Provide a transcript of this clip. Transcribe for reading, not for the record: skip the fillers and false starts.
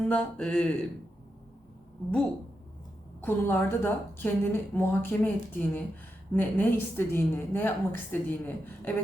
Bu konularda da kendini muhakeme ettiğini, ne istediğini, ne yapmak istediğini, evet.